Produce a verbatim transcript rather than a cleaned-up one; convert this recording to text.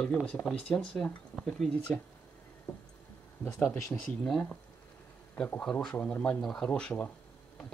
Появилась опалесценция, как видите, достаточно сильная, как у хорошего, нормального, хорошего.